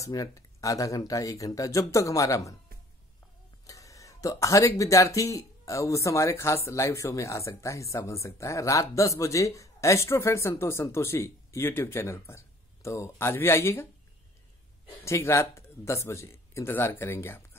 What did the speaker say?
Minute, आधा घंटा, 1 घंटा, जब तक हमारा मन। तो हर एक विद्यार्थी उस हमारे खास लाइव शो में आ सकता है, हिस्सा बन सकता है। रात 10 बजे एस्ट्रोफ्रेंड संतोष संतोषी यूट्यूब चैनल पर। तो आज भी आइएगा, ठीक रात 10 बजे, इंतजार करेंगे आपका।